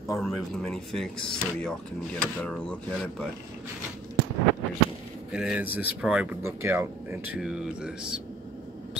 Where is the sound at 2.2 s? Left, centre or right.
Centre.